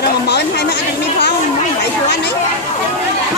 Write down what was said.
10000ហើយមកអត់នេះផង8000នេះ។